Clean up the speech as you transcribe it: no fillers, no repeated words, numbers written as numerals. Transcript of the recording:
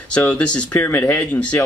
So this is Pyramid Head. You can see how